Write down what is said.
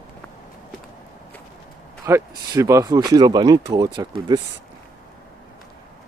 はい、芝生広場に到着です。